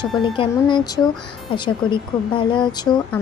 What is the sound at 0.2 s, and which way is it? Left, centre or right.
A woman's voice, centre.